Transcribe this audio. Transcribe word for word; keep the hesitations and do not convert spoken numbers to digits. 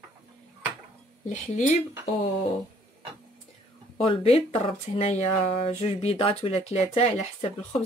الحليب و والبيض طربت هنايا جوج بيضات ولا ثلاثة على حسب الخبز.